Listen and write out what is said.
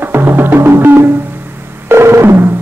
(no speech)